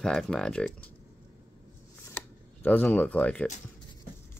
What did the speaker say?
Pack magic. Doesn't look like it.